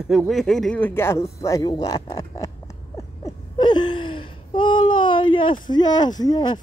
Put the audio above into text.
We ain't even got to say why. Oh, Lord, yes, yes, yes.